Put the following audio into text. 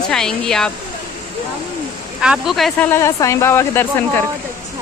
चाहेंगी आप? आपको कैसा लगा साईं बाबा के दर्शन करके?